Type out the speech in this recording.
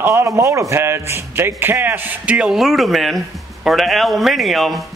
Automotive heads, they cast the aluminum or the aluminium.